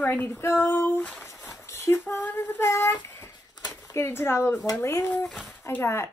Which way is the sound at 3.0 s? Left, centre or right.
Left.